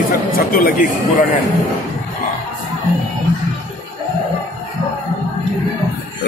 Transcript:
Satu lagi kekurangan.